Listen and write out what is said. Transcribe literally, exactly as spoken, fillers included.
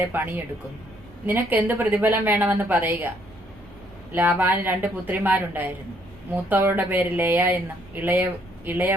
പണിയെടുക്കുന്നു. നിനക്കെന്ത് പ്രതിഫലം വേണമെന്ന് പറയുക. ലാബാന് രണ്ട് പുത്രിമാരുണ്ടായിരുന്നു. മൂത്തവളുടെ പേര് ലേയാ എന്നും ഇളയ ഇളയ.